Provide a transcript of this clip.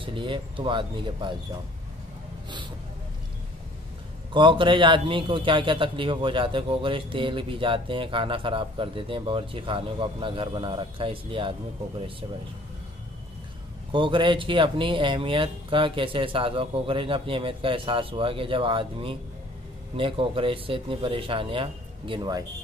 इसलिए तुम आदमी के पास जाओ। कॉकरोच आदमी को क्या क्या तकलीफें पहुंचाते हैं? कॉकरोच तेल पी जाते हैं, खाना ख़राब कर देते हैं, बावर्ची खाने को अपना घर बना रखा है, इसलिए आदमी कॉकरोच से परेशान। कॉकरोच की अपनी अहमियत का कैसे एहसास हुआ? कॉकरोच ने अपनी अहमियत का एहसास हुआ कि जब आदमी ने कॉकरोच से इतनी परेशानियां गिनवाई।